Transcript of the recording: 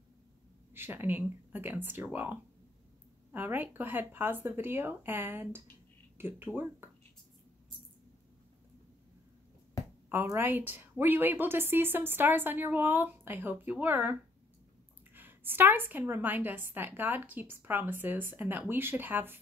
shining against your wall. All right, go ahead, pause the video and get to work. All right, were you able to see some stars on your wall? I hope you were. Stars can remind us that God keeps promises and that we should have